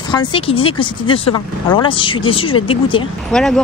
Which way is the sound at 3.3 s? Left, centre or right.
Centre.